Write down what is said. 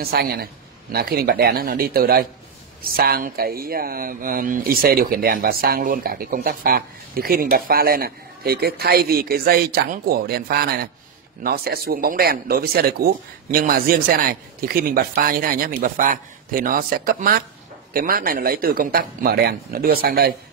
Xanh này này là khi mình bật đèn nó đi từ đây sang cái IC điều khiển đèn và sang luôn cả cái công tắc pha. Thì khi mình bật pha lên này thì cái thay vì cái dây trắng của đèn pha này này nó sẽ xuống bóng đèn đối với xe đời cũ, nhưng mà riêng xe này thì khi mình bật pha như thế này nhé, mình bật pha thì nó sẽ cấp mát. Cái mát này nó lấy từ công tắc mở đèn nó đưa sang đây.